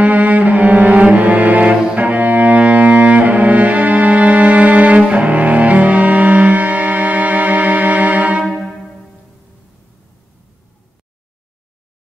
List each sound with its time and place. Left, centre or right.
0.0 s cello: right
2.0 s music: right